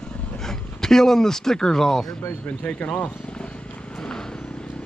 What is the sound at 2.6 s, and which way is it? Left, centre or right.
Speech, left.